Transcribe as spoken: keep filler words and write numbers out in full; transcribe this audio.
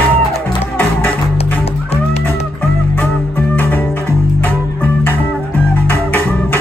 (no speech)